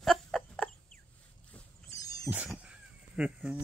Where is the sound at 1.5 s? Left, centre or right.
Centre.